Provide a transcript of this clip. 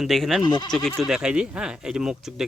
দেখে নেন, মুখ চোখ একটু দেখাই দিই। হ্যাঁ, এই যে মুখ চোখ।